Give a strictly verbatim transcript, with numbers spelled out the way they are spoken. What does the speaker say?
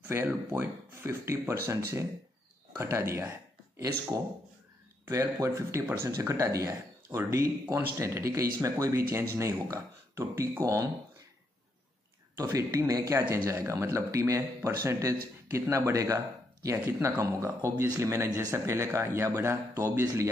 Twelve point fifty percent से घटा दिया है, एस को twelve point fifty percent से घटा दिया है और डी कांस्टेंट है, ठीक है, इसमें कोई भी चेंज नहीं होगा। तो टी को हम, तो फिर टी में क्या चेंज आएगा, मतलब टी में परसेंटेज कितना बढ़ेगा या कितना कम होगा। ऑब्वियसली मैंने जैसा पहले कहा, या बढ़ा तो ऑब्वियसली।